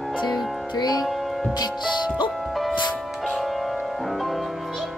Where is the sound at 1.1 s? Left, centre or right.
Centre.